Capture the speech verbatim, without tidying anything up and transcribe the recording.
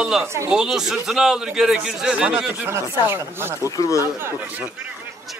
Allah. Oğlun sırtına alır gerekirse seni götürür. Otur böyle. Otur.